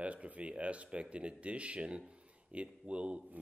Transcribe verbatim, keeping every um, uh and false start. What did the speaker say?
Catastrophe aspect. In addition, it will